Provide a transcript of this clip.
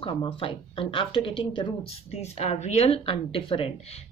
5. And after getting the roots, these are real and different.